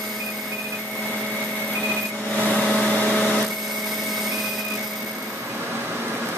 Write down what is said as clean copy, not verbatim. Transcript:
(no speech)